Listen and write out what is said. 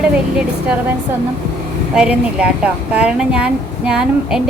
വലിയ ഡിസ്റ്റർബൻസ് ഒന്നും വരുന്നില്ല കേട്ടോ. കാരണം ഞാനും എന്റെ